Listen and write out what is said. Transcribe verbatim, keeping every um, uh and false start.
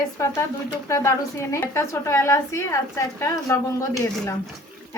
তেজপাতা, দুই টুকরা দারুচিনি, একটা ছোট এলাচি আর চারটা লবঙ্গ দিয়ে দিলাম।